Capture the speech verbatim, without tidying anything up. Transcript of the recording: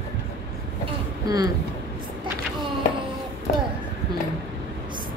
Hmm. Apple. Hmm.